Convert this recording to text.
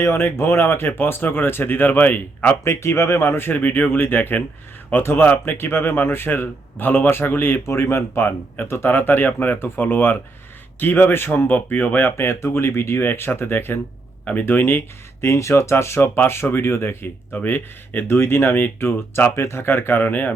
অনেক বোন আমাকে প্রশ্ন করেছে, দিদার ভাই আপনি কিভাবে মানুষের ভিডিওগুলি দেখেন, অথবা আপনি কিভাবে মানুষের ভালোবাসাগুলি এ পরিমাণ পান, এত তাড়াতাড়ি আপনার এত ফলোয়ার কিভাবে সম্ভব? প্রিয় ভাই, আপনি এতগুলি ভিডিও একসাথে দেখেন। আমি দৈনিক 300, 400, 500 ভিডিও দেখি। তবে এ 2 দিন আমি একটু চাপে থাকার কারণে।